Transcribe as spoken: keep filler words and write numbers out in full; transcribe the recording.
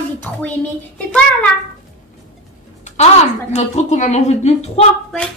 J'ai trop aimé. C'est quoi là? Ah, notre truc qu'on a mangé de nous trois. Ouais.